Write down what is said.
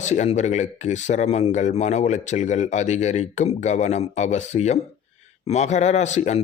அன்பர்களுக்கு சிரமங்கள், மன உளைச்சல்கள் அதிகரிக்கும். கவனம் அவசியம். மகர ராசி.